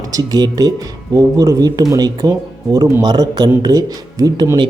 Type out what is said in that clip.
கேட்டு, ஒவ்வொரு வீட்டு மனைக்கும் ஒரு மரக்கன்று, வீட்டுமனை.